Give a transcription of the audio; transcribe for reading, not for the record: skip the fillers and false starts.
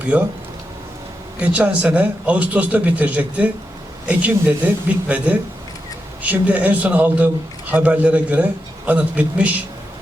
Yapıyor. Geçen sene Ağustos'ta bitirecekti. Ekim dedi, bitmedi. Şimdi en son aldığım haberlere göre anıt bitmiş.